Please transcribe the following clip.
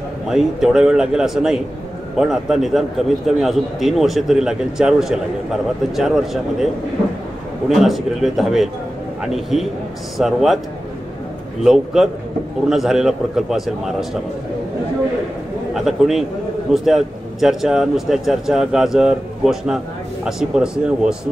मग तेवढा वेळ लागेल असं नाही, पण आता निदान कमीत कमी अजून 3 वर्षे तरी लागेल, 4 वर्षे लागेल, फार फार तर 4 वर्षामध्ये पुणे नाशिक रेल्वे धावेल आणि ही सर्वात लवकर पूर्ण झालेला प्रकल्प असेल महाराष्ट्रामध्ये. आता कोणी नुसत्या चर्चा, नुसत्या चर्चा, गाजर घोषणा अशी परिस्थिती वस्तू.